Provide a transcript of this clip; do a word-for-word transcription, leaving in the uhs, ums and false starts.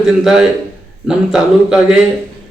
ನಮ್ಮ ತಾಲೂಕಾಗೆ.